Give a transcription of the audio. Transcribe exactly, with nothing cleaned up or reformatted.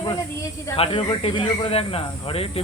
দিয়েছি। খাটের উপর, টেবিলের উপরে দেখ না ঘরে।